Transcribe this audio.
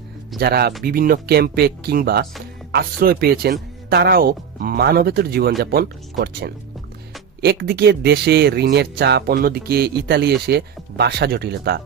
যারা বিভিন্ন ক্যাম্পে কিংবা আশ্রয় পেয়েছেন তারাও মানবেতর জীবনযাপন করছেন। একদিকে দেশে ঋণের চাপ, অন্যদিকে ইতালি এসে বাসা জটিলতা।